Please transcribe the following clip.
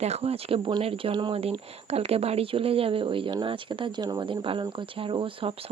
দেখো আজকে বোনের জন্মদিন, কালকে বাড়ি চলে যাবে, ওই জন্য আজকে তার জন্মদিন পালন করছে। আর ও সব।